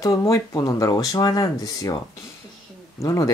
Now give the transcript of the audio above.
ともう一本飲んだらおしまいなんですよ。なので。